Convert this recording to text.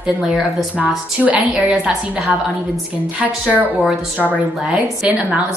Thin layer of this mask to any areas that seem to have uneven skin texture or the strawberry legs. Thin amount is